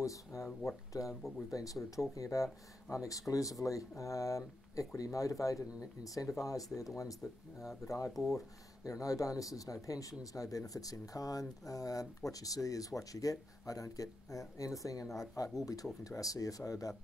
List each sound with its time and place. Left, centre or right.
0.0 s speech: left
8.1 s speech: centre
8.8 s speech: left